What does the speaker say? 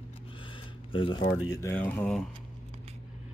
Those are hard to get down, huh?